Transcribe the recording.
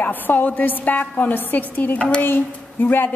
I fold this back on a 60 degree. You rather